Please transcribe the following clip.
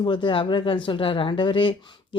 போது ஆபிரகாம் சொல்கிறார், ஆண்டவரே,